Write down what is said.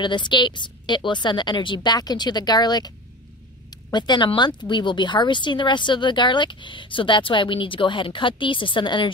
Of the scapes, it will send the energy back into the garlic. Within a month, we will be harvesting the rest of the garlic. So that's why we need to go ahead and cut these to send the energy.